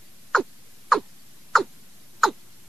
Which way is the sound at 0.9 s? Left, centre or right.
Centre.